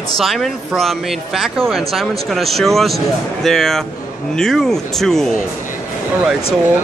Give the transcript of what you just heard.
Simon from Infaco, and Simon's gonna show us their new tool. All right, so